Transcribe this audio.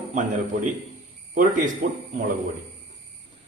മഞ്ഞൾപ്പൊടി, 1 ടീസ്പൂൺ മുളക് പൊടി.